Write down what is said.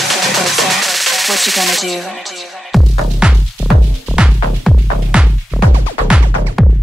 Closer. What you gonna do?